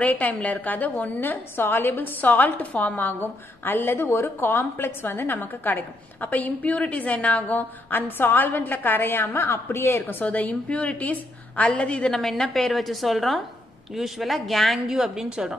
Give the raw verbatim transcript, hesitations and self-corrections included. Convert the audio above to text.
டைம்ல இருக்காது. ஒன்று soluble salt form ஆகும் அல்லது ஒரு காம்ப்ளெக்ஸ் வந்து நமக்கு கிடைக்கும். அப்போ இம்பியூரிட்டிஸ் என்ன ஆகும்? அந்த சால்வெண்ட்ல கரையாம அப்படியே இருக்கும். So the impurities அல்லது இது நம்ம என்ன பேர் வச்சு சொல்றோம்? யூஸ்வலாக கேங்யூ அப்படின்னு சொல்றோம்.